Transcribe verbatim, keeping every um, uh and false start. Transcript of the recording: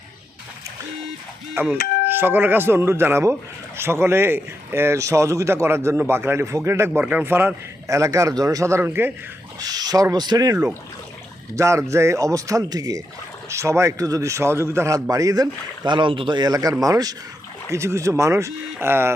এবং সকলের কাছে অনুরোধ জানাবো, সকলে এ, সহযোগিতা করার জন্য বাকরালি ফকিরডাক বরকানপাড়ার এলাকার জনসাধারণকে, সর্বশ্রেণীর লোক যার যে অবস্থান থেকে সবাই একটু যদি সহযোগিতার হাত বাড়িয়ে দেন, তাহলে অন্তত এই এলাকার মানুষ, কিছু কিছু মানুষ। আহ,